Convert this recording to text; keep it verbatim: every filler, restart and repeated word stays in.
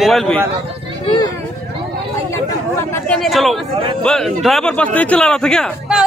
Mobile भी। चलो, driver बस तेज चला रहा था क्या?